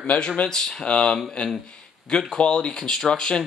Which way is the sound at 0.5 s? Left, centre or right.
Centre.